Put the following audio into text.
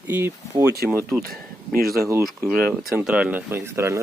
І потім отут між заглушкою вже центральна магістральна.